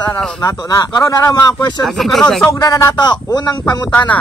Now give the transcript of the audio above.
Nato na. Karon na mga questions. So karon sugdan na nato. Unang pangutana.